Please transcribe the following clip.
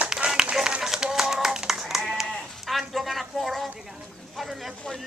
An domana kɔrɔ. An domana kɔrɔ. Hali ne ko.